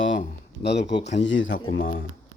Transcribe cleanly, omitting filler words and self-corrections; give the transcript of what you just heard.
나도 그거 간신히 샀구만.